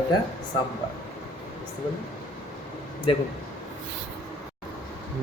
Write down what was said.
এটা সাম্বার, বুঝতে পারলেন? দেখুন।